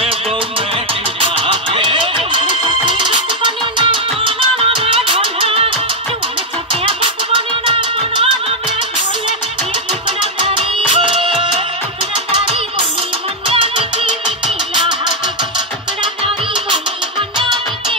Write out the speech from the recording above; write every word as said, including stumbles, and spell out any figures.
બહુ મીઠી લાગે.